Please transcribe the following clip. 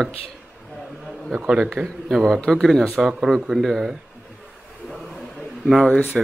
Haki ekoreke, onye batokire Nyasae akore ekwende yaye, na.